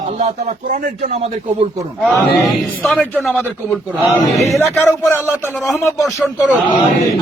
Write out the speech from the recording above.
আল্লাহ তাআলা কোরআনের জন্য আমাদের কবুল করুন, ইসলামের জন্য আমাদের কবুল করুন, এই এলাকার উপরে আল্লাহ তাআলা রহমত বর্ষণ করুন।